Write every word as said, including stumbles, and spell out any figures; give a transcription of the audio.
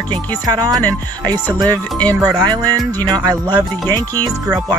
Yankees hat on, and I used to live in Rhode Island. You know, I love the Yankees, grew up watching.